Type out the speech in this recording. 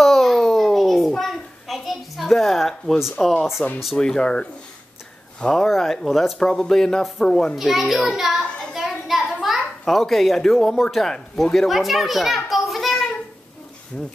That's the biggest one I did so That was awesome, sweetheart. All right, well, that's probably enough for one video. Can I do another one? Okay, yeah, do it one more time. We'll get it one more time. Watch out, Enoch, go over there. And